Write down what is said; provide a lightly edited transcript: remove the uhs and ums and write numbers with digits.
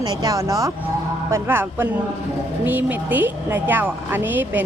นะเจ้าเนาะ เปิ้นว่าเปิ้นมีมิตินะเจ้า อันนี้เป๋น